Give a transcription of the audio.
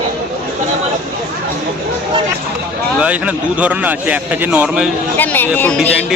এখানে দু ধরনের আছে, একটা যে নর্মাল ডিজাইনটি।